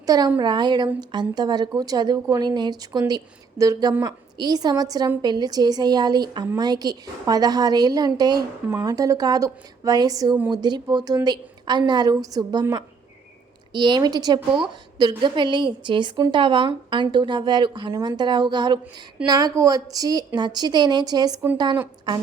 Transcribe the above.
ఉత్తరం రాయడం అంతవరకు చదువుకొని నేర్చుకుంది దుర్గమ్మ. ఈ సంవత్సరం పెళ్లి చేసెయ్యాలి అమ్మాయికి. 16 ఏళ్ళంటే మాటలు కాదు, వయస్సు ముదిరిపోతుంది అన్నారు సుబ్బమ్మ. ఏమిటి చెప్పు, దుర్గ పెళ్ళి చేసుకుంటావా అంటూ నవ్వారు హనుమంతరావు గారు. నాకు వచ్చి నచ్చితేనే చేసుకుంటాను.